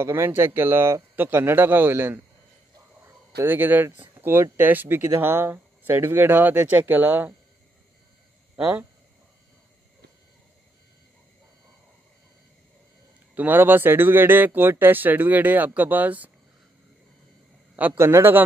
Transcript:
Document check केला तो कर्नाटका वयल्यान, तेजें कितें कोर्ट टेस्ट बी कितें आहा, सर्टिफिकेट आहा ते चॅक केला? हाँ, तुम्हारा पास सर्टिफिकेट है, court test certificate है आपका पास? आप कर्नाटका.